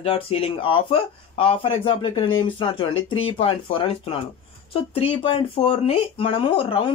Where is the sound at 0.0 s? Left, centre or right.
Left.